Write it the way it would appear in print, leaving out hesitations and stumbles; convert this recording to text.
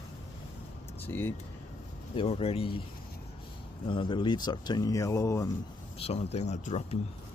See, they already, the leaves are turning yellow and some of them are dropping.